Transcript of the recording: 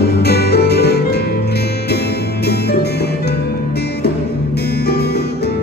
(no speech)